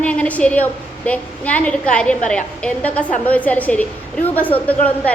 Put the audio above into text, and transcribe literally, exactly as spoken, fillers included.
എങ്ങനെ ശരിയാവും? ദേ, ഞാനൊരു കാര്യം പറയാം. എന്തൊക്കെ സംഭവിച്ചാലും ശരി, രൂപ സ്വത്തുക്കളൊന്നും.